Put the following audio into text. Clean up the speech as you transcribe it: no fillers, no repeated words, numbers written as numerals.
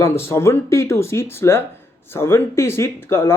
அந்த 72 சீட்ஸில் 70 சீட்.